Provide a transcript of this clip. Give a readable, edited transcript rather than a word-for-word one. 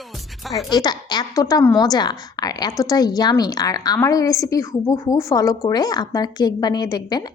আর এটা এতটা মজা আর এতটা ইয়ামি, আর আমার এই রেসিপি হুবহু ফলো করে আপনারা কেক বানিয়ে দেখবেন।